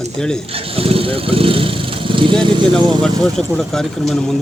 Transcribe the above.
ಅಂತೇಳಿ ತಮ್ಮನ್ನು ಬೇಡ್ಕೊಳ್ತೀವಿ. ಇದೇ ರೀತಿ ನಾವು ವರ್ಷ ವರ್ಷ ಕೂಡ ಕಾರ್ಯಕ್ರಮನ.